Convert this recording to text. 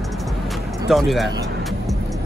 Don't do that.